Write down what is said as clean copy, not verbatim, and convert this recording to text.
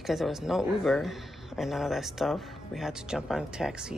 Because there was no Uber and none of that stuff, we had to jump on taxi.